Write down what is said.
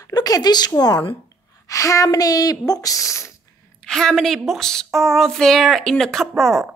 Look at this one. How many books? How many books are there in the cupboard?